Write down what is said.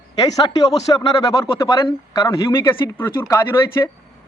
এই সারটি অবশ্যই আপনারা ব্যবহার করতে পারেন, কারণ হিউমিক অ্যাসিড প্রচুর কাজ রয়েছে।